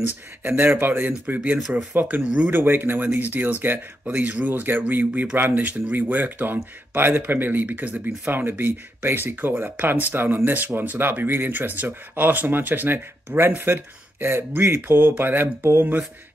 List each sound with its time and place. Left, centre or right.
0.0 s speech: right